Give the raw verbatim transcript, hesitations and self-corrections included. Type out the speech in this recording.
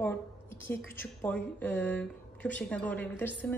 İki küçük boy e, küp şeklinde doğrayabilirsiniz.